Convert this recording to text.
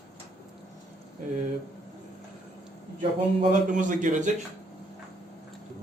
Japon balıklımız da gelecek.